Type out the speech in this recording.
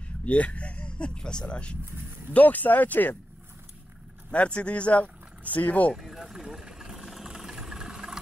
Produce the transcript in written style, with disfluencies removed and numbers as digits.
Ugye? Feszelás. Doxa, öcsém! Merci dízel, szívó.